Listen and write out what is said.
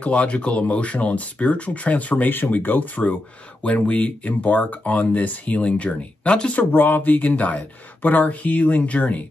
Psychological, emotional, and spiritual transformation we go through when we embark on this healing journey. Not just a raw vegan diet, but our healing journey.